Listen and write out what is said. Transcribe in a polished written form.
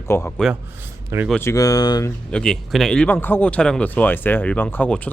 것 같고요. 그리고 지금 여기 그냥 일반 카고 차량도 들어와 있어요. 일반 카고.